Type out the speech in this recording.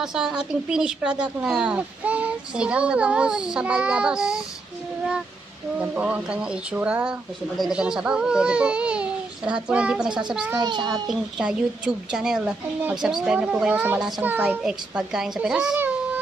Sa ating finished product na sinigang na bangus sa bayabas. Yan po ang kanyang itsura. Gusto mo dagdagan ng sabaw, pwede po. Sa lahat po na hindi pa nagsasubscribe sa ating YouTube channel, mag-subscribe na po kayo sa Malasang 5X Pagkain sa Pinas.